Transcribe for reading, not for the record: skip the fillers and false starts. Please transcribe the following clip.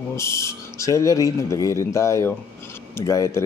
Celery, naglagay rin tayo. Nagayat.